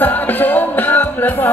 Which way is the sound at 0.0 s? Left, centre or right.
Left.